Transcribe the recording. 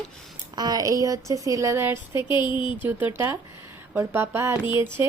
আর এই হচ্ছে শ্রীলেদার্স থেকে এই জুতোটা ওর পাপা দিয়েছে।